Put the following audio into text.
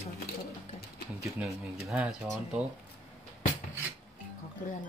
ช้อนโต๊ะแล้วกัน 1.1 1.5 ช้อนโต๊ะ ขอเกลือ